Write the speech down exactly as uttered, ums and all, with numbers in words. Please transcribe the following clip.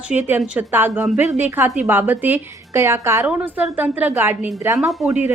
છીએ, તેમ છતાં ગંભીર દેખાતી બાબતે કયા કારણોસર તંત્ર ગાઢ નિંદ્રામાં પોઢી.